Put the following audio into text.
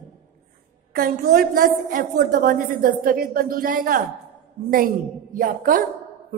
Control plus F4 दबाने से दस्तावेज बंद हो जाएगा? नहीं, ये आपका।